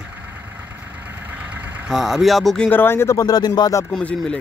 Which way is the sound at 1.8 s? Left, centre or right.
Centre.